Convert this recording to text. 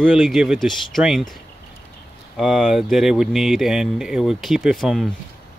Really give it the strength that it would need, and it would keep it from